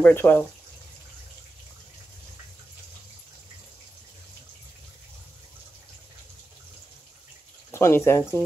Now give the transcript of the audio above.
12, 2017.